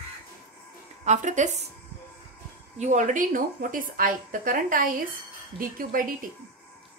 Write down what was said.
After this, you already know what is I. The current I is dq by dt.